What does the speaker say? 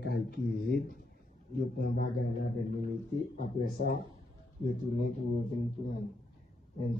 Kay ki vid, yo pran bagay ladan yo mete, aprè sa, yo tounen pou yo vin pran l.